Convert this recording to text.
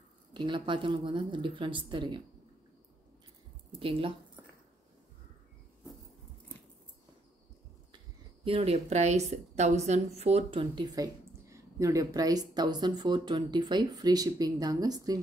ஓகேங்களா? பார்த்தவங்களுக்கு வந்து அந்த டிஃப்ரென்ஸ் தெரியும். ஓகேங்களா? இதனுடைய ப்ரைஸ் 1425. இதனுடைய price 1425, free shipping தாங்க. ஸ்க்ரீன்.